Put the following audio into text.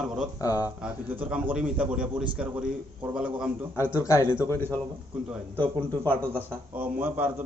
ঘৰত। ভিডিঅ'টোৰ কাম কৰিম এতিয়া, বঢ়িয়া পৰিষ্কাৰ কৰি কৰিব লাগিব কামটো। আৰু তোৰ কাহিনীটো কৈ দিছ অলপমান। কোনটো কাহিনী? তই কোনটো পাৰ্টত আছা? অঁ, মই পাৰ্টত।